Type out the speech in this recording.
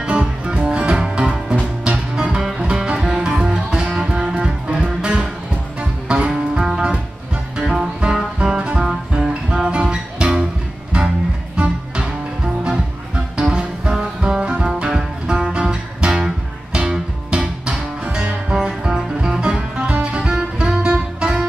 (no speech)